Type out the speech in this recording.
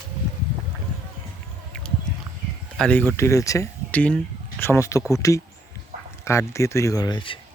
আর এই ঘরটি রয়েছে টিন, সমস্ত খুঁটি কাঠ দিয়ে তৈরি করা হয়েছে।